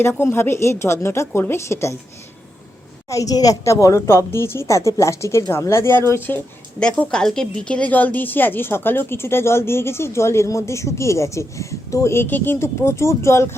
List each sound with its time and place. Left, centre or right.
0.0 s a woman's voice: left
3.1 s a woman's voice: left
6.7 s a woman's voice: centre; by 12.1 s left
12.1 s a woman's voice: left